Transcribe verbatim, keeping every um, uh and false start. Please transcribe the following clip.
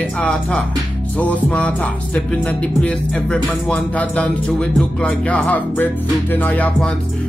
Arter, so smarter. Stepping at the place, every man want a dance to it. Look like you have breadfruit in your pants.